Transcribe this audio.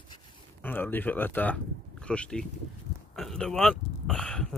I'll leave it like that. Crusty. Another one.